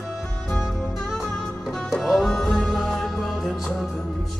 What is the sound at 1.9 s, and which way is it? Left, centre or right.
Music, centre.